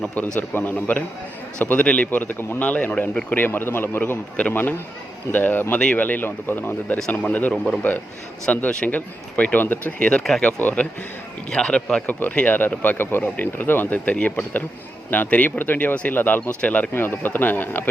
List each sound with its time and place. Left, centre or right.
0.3 s speech: left
7.5 s speech: centre
8.4 s speech: left
11.5 s speech: centre
12.0 s speech: left
16.9 s speech: left